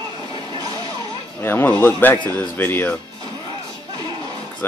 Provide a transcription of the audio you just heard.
Yeah, I'm gonna look back to this video, because